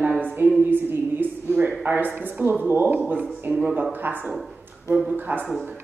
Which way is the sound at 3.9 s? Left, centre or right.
Right.